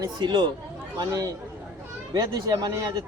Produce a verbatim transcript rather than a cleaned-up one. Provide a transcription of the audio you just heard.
ছিল মানে বেদিশে মানে।